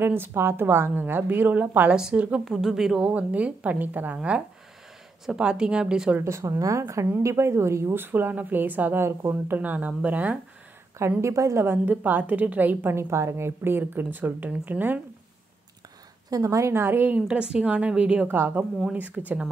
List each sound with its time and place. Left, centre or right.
0.0 s a woman's voice: right
1.9 s a woman's voice: centre
3.0 s speech: right
5.2 s a woman's voice: centre
6.2 s a woman's voice: right
9.6 s speech: right
11.0 s speech: right
11.6 s speech: right
12.9 s speech: right
16.3 s a woman's voice: right
17.1 s a woman's voice: centre
18.2 s speech: right